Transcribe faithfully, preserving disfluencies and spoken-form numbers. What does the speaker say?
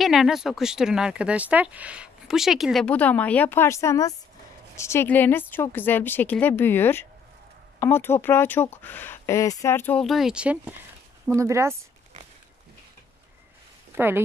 Kenarına sokuşturun arkadaşlar. Bu şekilde budama yaparsanız çiçekleriniz çok güzel bir şekilde büyür. Ama toprağı çok e, sert olduğu için bunu biraz böyle.